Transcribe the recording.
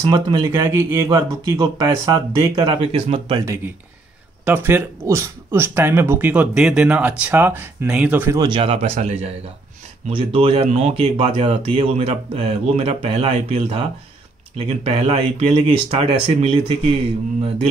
किस्मत में लिखा है कि एक बार बुक्की को पैसा देकर आपकी किस्मत पलटेगी, तब फिर उस टाइम में बुकी को दे देना अच्छा, नहीं तो फिर वो ज़्यादा पैसा ले जाएगा। मुझे 2009 की एक बात याद आती है, वो मेरा पहला आईपीएल था, लेकिन पहला आईपीएल की स्टार्ट ऐसे मिली थी कि दिल।